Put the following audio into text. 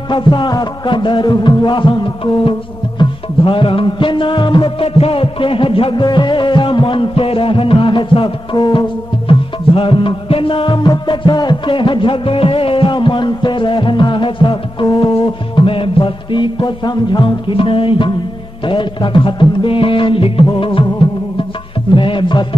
फसाद का डर हुआ हमको। धर्म के नाम पे कहते हैं झगड़े, अमन से रहना है सबको। धर्म के नाम पे कहते हैं झगड़े, अमन से रहना है सबको। मैं बस्ती को समझाऊं कि नहीं, ऐसा खत में लिखो। मैं बस्ती।